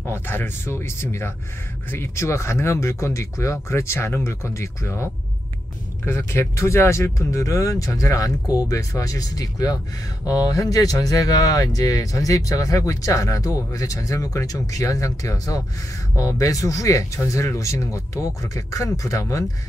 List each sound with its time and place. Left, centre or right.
0.0 s speech: left